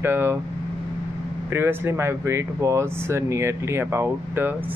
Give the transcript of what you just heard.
Previously my weight was nearly about